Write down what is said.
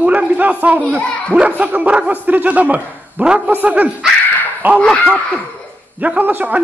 Buğlem bir daha savruluyor. Buğlem sakın bırakma streç adamı. Bırakma sakın. Allah kaptı. Yakala şu.